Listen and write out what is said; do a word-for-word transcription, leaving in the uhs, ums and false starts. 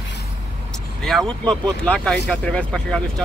Tem a última ponte lá que a gente atravessa para chegar no estado.